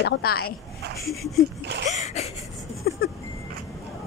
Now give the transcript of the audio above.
Ako tae.